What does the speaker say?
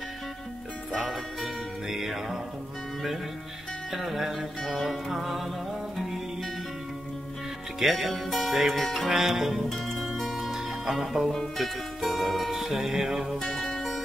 And frolicked in the autumn mist in a land called Honahlee. Together they would travel on a boat with billowed sail.